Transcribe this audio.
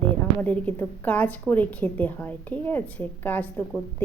আমাদেরকে তো কাজ করে খেতে হয়, ঠিক আছে? কাজ তো করতে।